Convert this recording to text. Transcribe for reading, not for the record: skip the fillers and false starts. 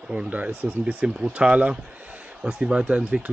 Und da ist es ein bisschen brutaler, was die Weiterentwicklung